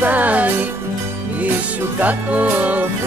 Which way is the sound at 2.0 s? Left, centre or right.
Right.